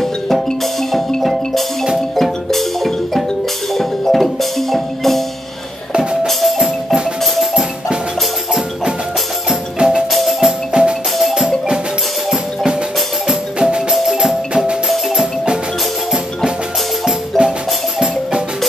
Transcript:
(no speech)